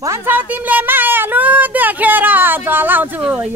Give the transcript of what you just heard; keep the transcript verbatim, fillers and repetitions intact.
भन्छौ तिमीले मायालु देखेर जलाउँछु।